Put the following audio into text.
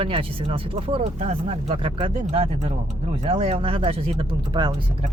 Забороняючий сигнал світлофору та знак 2.1 дати дорогу. Друзі, але я вам нагадаю, що згідно пункту правил.